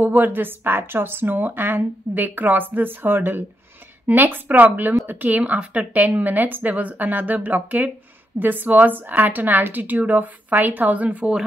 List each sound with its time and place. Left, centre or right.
0.0 s a woman's voice: right